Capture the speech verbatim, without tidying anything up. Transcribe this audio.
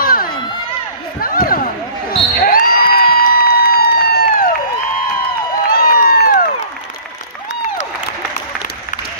You got him.